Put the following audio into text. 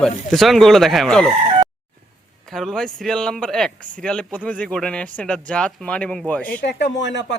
তো চলেন গরুগুলো দেখাই আমরা। চলো। খায়রুল ভাই, সিরিয়াল নাম্বার 1, সিরিয়ালে প্রথমে যে গরুটা নিয়ে আসছেন এটা জাত, মান এবং বয়স। এটা একটা ময়না।